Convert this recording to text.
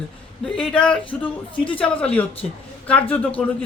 কিন্তু এইটা শুধু চিঠি চালাচালি হচ্ছে, কার্যত কোনো কিছু।